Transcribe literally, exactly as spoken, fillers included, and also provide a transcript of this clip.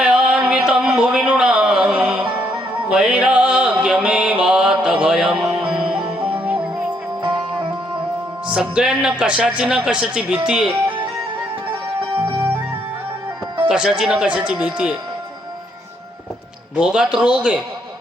भयान्वितं भुवि नृणां वैराग्यमेवात भयम. सगळ्यांना कशाची ना कशाची भीती आहे, कशाची ना कशाची भीती आहे. भोगात रोग आहे.